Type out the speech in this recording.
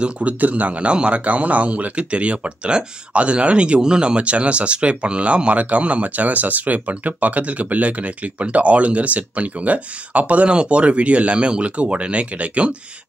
எதுவும் கொடுத்துருந்தாங்கன்னா மறக்காமல் நான் உங்களுக்கு தெரியப்படுத்துகிறேன். அதனால நீங்கள் இன்னும் நம்ம சேனலை சப்ஸ்கிரைப் பண்ணலாம். மறக்காமல் நம்ம சேனலை சப்ஸ்கிரைப் பண்ணிட்டு பக்கத்தில் இருக்க பெல் ஐக்கனை கிளிக் பண்ணிட்டு ஆளுங்கிற செட் பண்ணிக்கோங்க. அப்போ தான் நம்ம போடுற வீடியோ எல்லாமே உங்களுக்கு உடனே கிடைக்கும்.